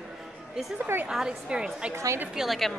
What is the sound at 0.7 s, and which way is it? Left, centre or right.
Speech, right.